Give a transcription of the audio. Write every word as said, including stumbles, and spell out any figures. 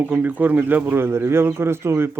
Комбікормі для бройлерів. Я використовую.